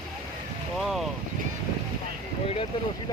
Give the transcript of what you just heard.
ও, ওইটাতে রশি।